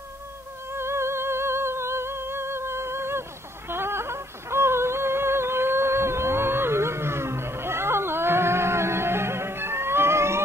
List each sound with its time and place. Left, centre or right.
0.7 s music: right